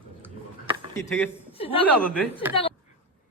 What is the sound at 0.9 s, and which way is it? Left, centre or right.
Speech, centre.